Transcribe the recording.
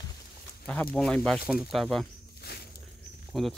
Tava bom lá embaixo quando tava.